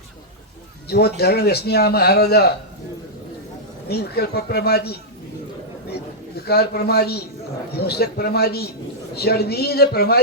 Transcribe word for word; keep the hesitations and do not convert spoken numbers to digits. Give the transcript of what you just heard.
जो धरण व्यसनी हा महाराजा, मी विकल्प प्रमादी, विकार प्रमादी, हिंसक प्रमादी, षडविध प्रमादी.